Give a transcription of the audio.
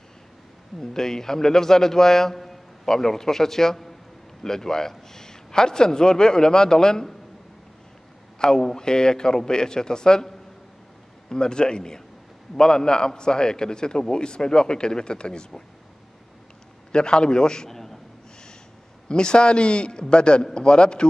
دەی هەم لە لەفزا لە دوایە و هەم لە ڕوتبەشە چییە؟ لە دوایە. هەرچەند زۆربەی عولەما دەڵێن ئەو هەیە کە ڕوبەی ئەچێتە سەر مەرجعی نییە، بەڵام نا ئەم قسە هەیە کە دەچێتەوە بۆ ئیسمەی دوا خۆی کە دەبێتە تەمیز بۆی. لێم حاڵی بوو لەوەش. مثالي بدل ضربت.